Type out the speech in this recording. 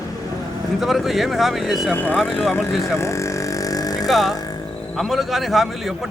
ఇంతవరకు ఏమి హామీ చేశాము, హామీలు అమలు చేశాము, ఇక అమలు కాని హామీలు ఎప్పటి